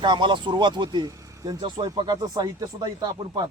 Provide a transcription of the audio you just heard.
कामाला सुरुवात होते. त्यांच्या स्वयंपाकाचं साहित्य सुद्धा इथं आपण पाहतो.